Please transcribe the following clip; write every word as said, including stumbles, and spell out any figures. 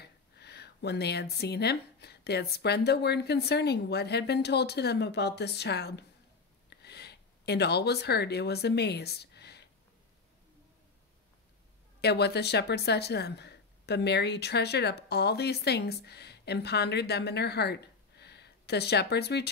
When they had seen him, they had spread the word concerning what had been told to them about this child. And all was heard, it was amazed at what the shepherds said to them. But Mary treasured up all these things and pondered them in her heart. The shepherds returned.